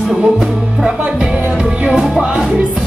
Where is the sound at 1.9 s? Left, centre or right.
Centre.